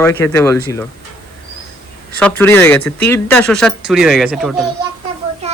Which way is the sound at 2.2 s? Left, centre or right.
Centre.